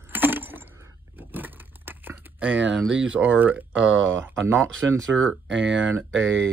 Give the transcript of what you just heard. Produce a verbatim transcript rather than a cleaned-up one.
And these are uh, a knock sensor and a